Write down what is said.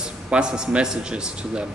Passes messages to them.